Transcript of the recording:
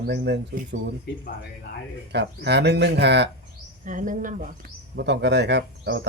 1100 10 บาทหลายๆเลย ครับ 5115 51นำบ่ บ่ต้องก็ได้ครับเอา